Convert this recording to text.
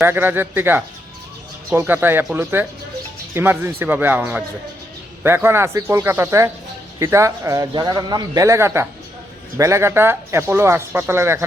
প্রয়াগরাজের থেকে কলকাতায় অ্যাপোলোতে ইমার্জেন্সিভাবে আওয়ান লাগছে। তো এখন আছি কলকাতাতে, এটা জায়গাটার নাম বেলেঘাটা, বেলেঘাটা অ্যাপোলো হাসপাতালের এখানে।